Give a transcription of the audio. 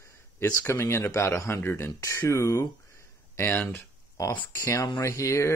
It's coming in about 102, and off camera here,